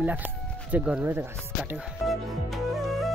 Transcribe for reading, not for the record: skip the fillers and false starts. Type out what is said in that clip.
Laughs check गर्नु है त घाँस काटेको।